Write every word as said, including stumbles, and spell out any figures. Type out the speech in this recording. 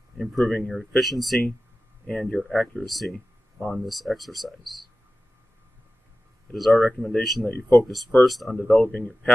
improving your efficiency and your accuracy on this exercise. It is our recommendation that you focus first on developing your